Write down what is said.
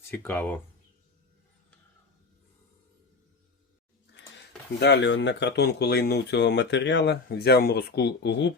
Цікаво. Далі на картонку лайнув цього матеріалу, взяв морську губку.